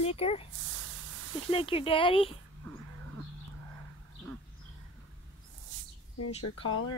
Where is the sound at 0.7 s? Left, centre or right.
Right.